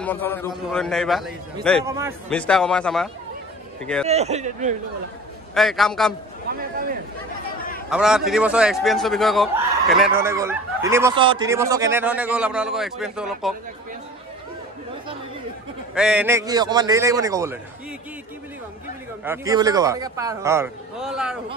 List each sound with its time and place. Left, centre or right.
0.0 s a man's voice: centre
2.2 s speech: centre
4.1 s speech: centre
5.5 s speech: centre
6.5 s speech: right
7.9 s speech: centre
15.9 s a man's voice: centre
19.2 s a man's voice: centre